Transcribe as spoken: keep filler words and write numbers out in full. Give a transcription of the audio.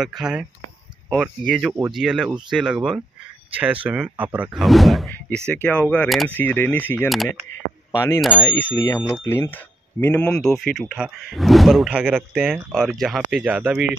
रखा है और ये जो ओ जी एल है उससे लगभग छः सौ M M up रखा हुआ है। इससे क्या होगा, रेन सी रेनी सीजन में पानी ना आए, इसलिए हम लोग प्लिंथ मिनिमम दो फीट उठा ऊपर उठा के रखते हैं। और जहाँ पे ज़्यादा भी।